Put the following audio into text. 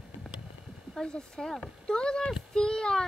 Where's his tail? Those are sea.